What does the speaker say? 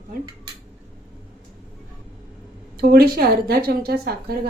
आपण थोडीशी अर्धा चमचा साखर.